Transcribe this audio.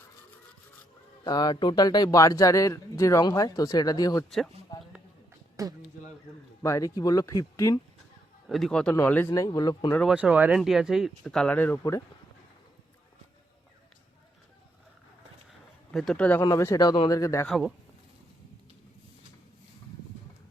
টোটালটাই বার্জারের যে রং হয় তো সেটা দিয়ে হচ্ছে। বাইরে কি বললো 15, ওইদিকে অত নলেজ নেই, বললো 15 বছর ওয়ারেন্টি আছে এই কালারের ওপরে। ভেতরটা যখন হবে সেটাও তোমাদেরকে দেখাবো।